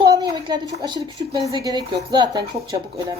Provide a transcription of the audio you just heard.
Soğanı yemeklerde çok aşırı küçültmenize gerek yok. Zaten çok çabuk ölen.